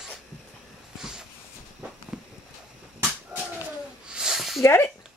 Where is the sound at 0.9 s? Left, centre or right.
Centre.